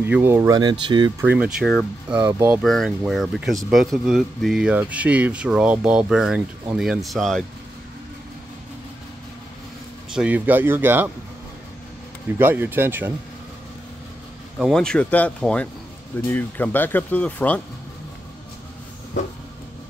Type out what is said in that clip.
You will run into premature ball bearing wear because both of the sheaves are all ball bearinged on the inside. So you've got your gap, you've got your tension, and once you're at that point, then you come back up to the front.